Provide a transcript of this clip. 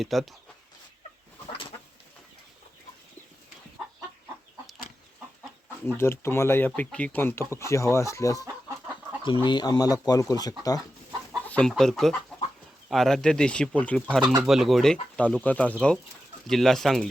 येतात. जर तुम्हाला यापैकी कोणता पक्षी हवा असल्यास तुम्ही आम्हाला कॉल करू शकता. संपर्क: आराध्या देशी पोल्ट्री फार्म, बलगवडे, तालुका तासगाव, जिल्हा सांगली.